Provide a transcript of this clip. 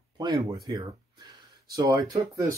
playing with here. So I took this